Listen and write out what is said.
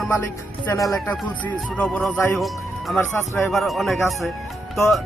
মালিক channel একটা খুলছি, ছোট বড় যাই হোক, আমার সাবস্ক্রাইবার অনেক আছে। তো।